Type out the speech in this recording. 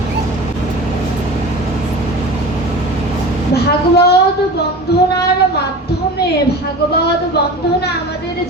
ভাগবত বন্দনার মাধ্যমে, ভাগবত বন্দনা আমাদের।